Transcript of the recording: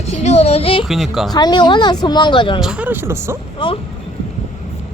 실려오지? 그니까. 감이 하나 도망가잖아. 차를 실었어? 어?